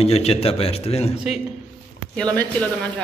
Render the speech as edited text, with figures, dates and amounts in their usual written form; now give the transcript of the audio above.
Gli occhietti aperti, vedi? Sì. Glielo mettilo da mangiare.